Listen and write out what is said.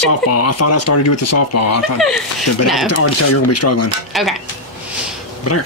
Softball. I thought I started you with the softball. I thought, but No. I can already tell you're going to be struggling. Okay. But I got